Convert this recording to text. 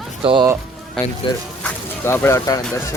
તો આન્સર તો આપણે અટાણે દર્શન.